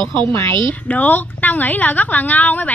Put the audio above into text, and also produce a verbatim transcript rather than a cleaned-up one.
Không mày? Được, tao nghĩ là rất là ngon mấy bạn.